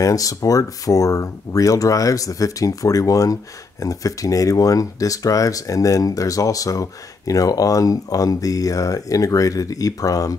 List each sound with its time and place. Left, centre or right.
0.0 s speech: left